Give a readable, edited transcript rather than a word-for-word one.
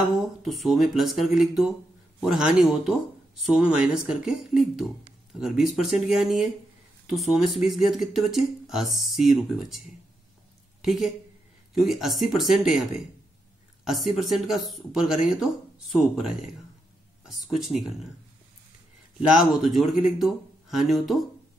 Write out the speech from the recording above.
हो तो 100 में प्लस करके लिख दो और हानि हो तो 100 में माइनस करके लिख दो। अगर 20% की हानि है तो 100 में से 20 गया तो कितने बचे? 80 रुपये बचे। ठीक है, क्योंकि 80% है यहाँ पे, 80% का ऊपर करेंगे तो 100 ऊपर आ जाएगा, बस कुछ नहीं करना। लाभ हो तो जोड़ के लिख दो, हानि हो तो।